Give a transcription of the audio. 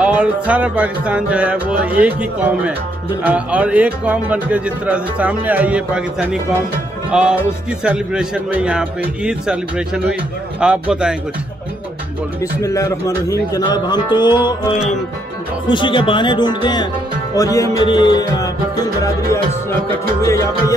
और सारा पाकिस्तान जो है वो एक ही कौम है और एक कौम बनकर जिस तरह से सामने आई है पाकिस्तानी कौम, उसकी सेलिब्रेशन में यहाँ पे ईद सेलिब्रेशन हुई। आप बताएं कुछ। बिस्मिल्लाहिर्रहमानिर्रहीम। जनाब, हम तो खुशी के बहाने ढूंढते हैं और ये मेरी पख्तून बरादरी आज इकट्ठी हुई है यहाँ पर।